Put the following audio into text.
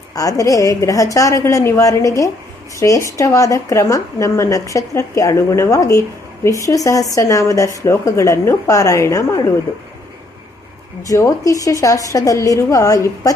ಆದರೆ ಗ್ರಹಚಾರಗಳ ನಿವಾರಣೆಗೆ ಶ್ರೇಷ್ಠವಾದ ಕ್ರಮ ನಮ್ಮ ನಕ್ಷತ್ರಕ್ಕೆ ಅನುಗುಣವಾಗಿ ವಿಷ್ಣು ಸಹಸ್ರನಾಮದ ಶ್ಲೋಕಗಳನ್ನು ಪಾರಾಯಣ ಮಾಡುವುದು. ಜ್ಯೋತಿಷ್ಯ ಶಾಸ್ತ್ರದಲ್ಲಿರುವ.